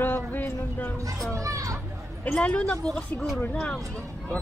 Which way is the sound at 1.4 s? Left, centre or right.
Right.